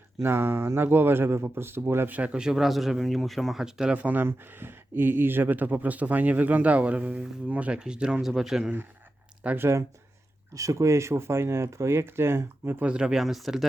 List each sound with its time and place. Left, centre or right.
0.2 s speech: right
2.1 s speech: centre
3.9 s speech: right; by 8.7 s centre
9.6 s speech: right
12.8 s speech: centre